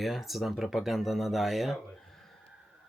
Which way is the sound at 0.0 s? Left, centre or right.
Centre.